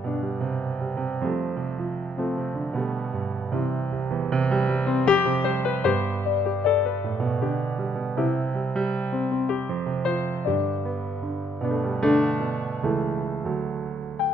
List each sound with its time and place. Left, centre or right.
4.3 s music: centre
8.2 s music: centre
11.6 s music: centre